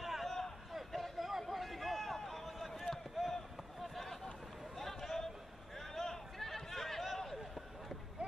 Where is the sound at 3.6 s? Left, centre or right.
Centre.